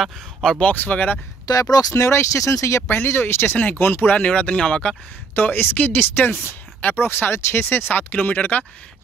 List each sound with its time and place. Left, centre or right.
0.6 s speech: left
1.6 s speech: left
3.1 s speech: left
4.2 s speech: left
5.3 s speech: left
7.9 s speech: left